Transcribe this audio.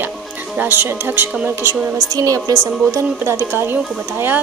राष्ट्रीय अध्यक्ष कमल किशोर अवस्थी ने अपने संबोधन में पदाधिकारियों को बताया।